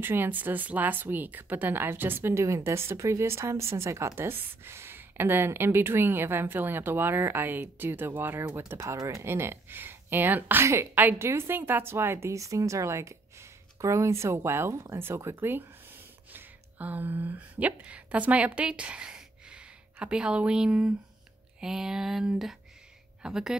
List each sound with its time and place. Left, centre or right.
0.0 s a woman's voice: right
9.2 s a woman's voice: right
16.3 s speech: right
21.5 s a sound: centre